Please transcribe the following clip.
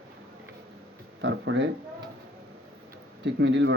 তারপরে ঠিক মিডিল।